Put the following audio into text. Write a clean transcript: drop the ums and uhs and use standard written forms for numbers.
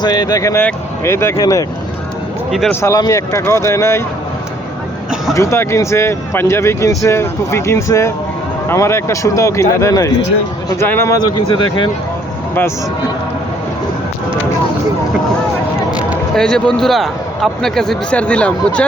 এই দেখেন এক, এই দেখেন এক, ঈদের সালামি এক টাকাও দেয় নাই। জুতা কিনছে, পাঞ্জাবি কিনছে, টুপি কিনছে, আমার একটা সুতাও কিনা দেয় নাই। তো জায়নামাজও কিনছে দেখেন, বাস। এই যে বন্ধুরা, আপনার কাছে বিচার দিলাম, বুঝছেন?